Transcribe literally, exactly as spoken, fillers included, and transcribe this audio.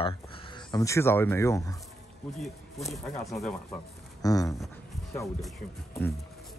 咱们去早也没用。估计估计还敢上在晚上。嗯。下午点去。嗯。